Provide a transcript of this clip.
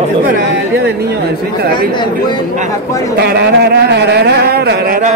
Es para el Día del Niño, el 30 de abril.